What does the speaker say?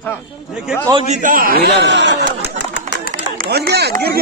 देखिए कौन जीता। पहुंच गया।